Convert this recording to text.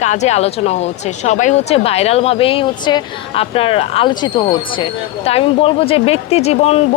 কাজে আলোচনা হচ্ছে, সবাই হচ্ছে ভাইরালভাবেই হচ্ছে আপনার আলোচিত হচ্ছে। তো আমি বলবো যে ব্যক্তি জীবন।